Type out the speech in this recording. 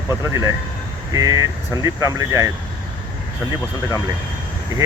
पत्र दिलं आहे की संदीप कांबळे जे आहेत, संदीप वसंत कांबळे हे.